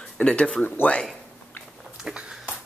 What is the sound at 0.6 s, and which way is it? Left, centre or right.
Speech, left.